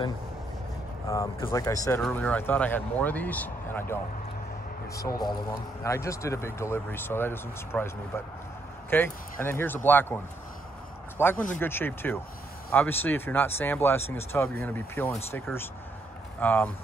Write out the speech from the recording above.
Because like I said earlier, I thought I had more of these and I don't. It sold all of them. And I just did a big delivery, so that doesn't surprise me, but okay. And then here's the black one. This black one's in good shape too. Obviously, if you're not sandblasting this tub, you're gonna be peeling stickers.